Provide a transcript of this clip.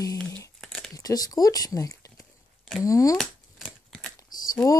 Wie das gut schmeckt. Hm? So.